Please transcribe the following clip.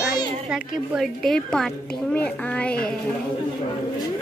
Alyssa के birthday party में आए हैं।